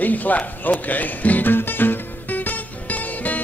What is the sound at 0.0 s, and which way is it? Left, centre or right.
Music, left.